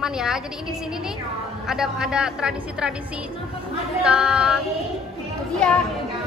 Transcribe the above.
Ya, jadi ini di sini nih ada tradisi-tradisi itu dia.